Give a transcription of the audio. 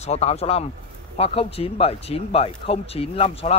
6865 hoặc 0979709565.